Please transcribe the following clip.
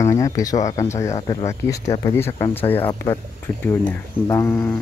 Besok akan saya update lagi, setiap hari akan saya upload videonya tentang.